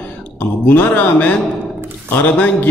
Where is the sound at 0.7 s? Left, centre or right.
Left.